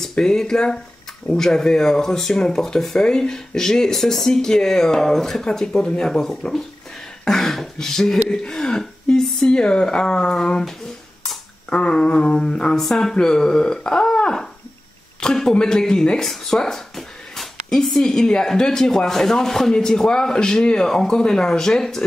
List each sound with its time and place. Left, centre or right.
0.1 s speech: centre
11.7 s speech: centre
12.7 s speech: centre